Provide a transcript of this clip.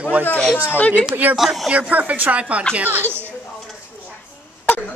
White guys hug. You're a perfect tripod camera.